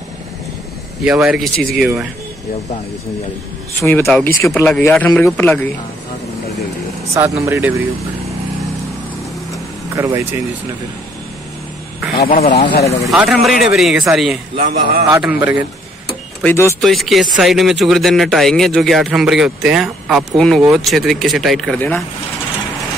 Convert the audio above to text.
यह वायर किस चीज़ की हुआ है? सुई बताओ कि इसके ऊपर लग गई, 8 नंबर के ऊपर लग गई, 7 नंबर की डेबरी के ऊपर। कर भाई चेंज इसने फिर। अपना तो सारे 8 नंबर की डेबरी है सारी है, 8 नंबर के। भाई दोस्तों इसके इस साइड में चुगरदन नट आएंगे जो कि 8 नंबर के होते हैं, आपको उनको अच्छे तरीके से टाइट कर देना।